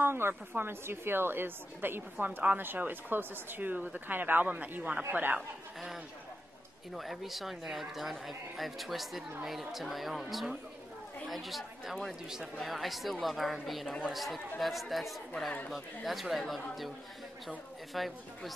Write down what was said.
Or performance do you feel is that you performed on the show is closest to the kind of album that you want to put out? You know, every song that I've done, I've twisted and made it to my own. So I want to do stuff my own. I still love R&B, and I want to stick. That's what I would love. That's what I love to do. So if I was